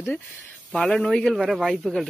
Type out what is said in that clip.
பல நோய்கள் வர வாய்ப்புகள்.